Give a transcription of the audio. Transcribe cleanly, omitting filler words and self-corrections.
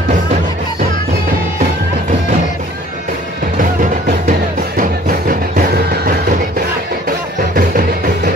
(no speech)